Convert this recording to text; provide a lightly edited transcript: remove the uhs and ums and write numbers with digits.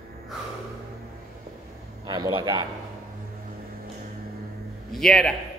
Ajmo lagano. 1.